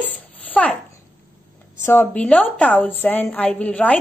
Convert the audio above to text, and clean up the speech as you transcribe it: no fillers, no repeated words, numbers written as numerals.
5. So below 1000 I will write